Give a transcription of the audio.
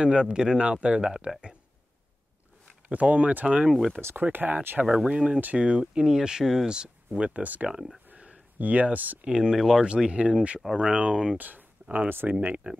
Ended up getting out there that day. With all my time with this Quickhatch, have I ran into any issues with this gun? Yes, and they largely hinge around, honestly, maintenance.